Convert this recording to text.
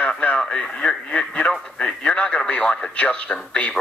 Now, you're not going to be like a Justin Bieber.